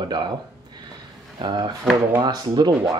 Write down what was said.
Dial. For the last little while.